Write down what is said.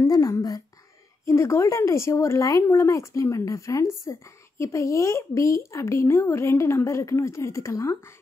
அந்த நம்பர். இந்த golden ratio ஒரு லைன் மூலமாக எக்ஸ்பிளைன் பண்ணுறேன் ஃப்ரெண்ட்ஸ். இப்போ ஏ பி அப்படின்னு ஒரு ரெண்டு நம்பர் இருக்குன்னு வச்சு எடுத்துக்கலாம்.